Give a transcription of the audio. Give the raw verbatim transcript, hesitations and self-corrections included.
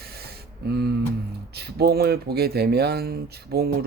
음, 주봉을 보게 되면 주봉으로.